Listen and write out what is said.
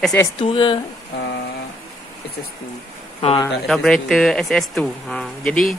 SS2 ke? SS2. Ha, carburetor SS2. Ha, jadi.